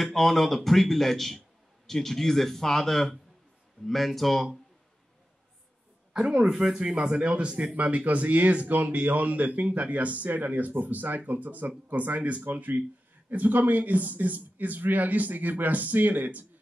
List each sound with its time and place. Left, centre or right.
0.0 s speech: centre
6.1 s speech: centre; by 16.4 s right